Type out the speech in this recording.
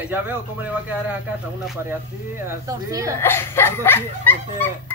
Ya veo cómo le va a quedar a esa casa, una pared así, así. Torcida. Algo así.